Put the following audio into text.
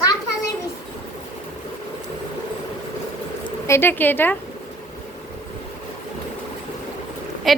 কাঁঠালের বিচি। এটা কে এটা?